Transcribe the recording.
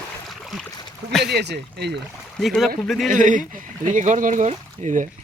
খুবলে দিয়েছে, এই যে। এই কোথায় খুবলে দিয়েছে দেখি। এদিকে ঘর ঘর ঘর, এই যে।